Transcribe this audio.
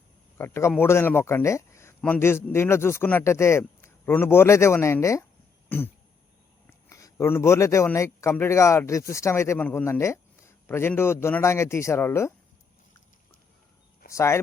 కరెక్ట్గా 3 నెలల మొక్క అండి. మనం దీంట్లో చూసుకున్నట్టయితే 2 బోర్లు అయితే ఉన్నాయండి. 2 బోర్లు అయితే ఉన్నాయి. కంప్లీట్గా డ్రిప్ సిస్టమ్ అయితే మనకు ఉందండి. ప్రజెంట్ దున్నడానికి తీశారు వాళ్ళు. సాయిల్.